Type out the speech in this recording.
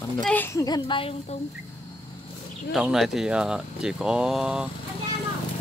Gần bay lung tung. Trong này thì chỉ có.